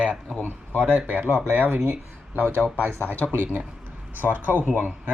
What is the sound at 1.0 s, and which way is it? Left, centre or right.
Speech, right.